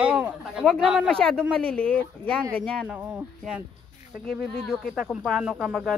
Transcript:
Oo, wag naman masyadong maliliit. Yan, ganyan, oo. Yan. Sige, bibidyo kita kung paano ka mag.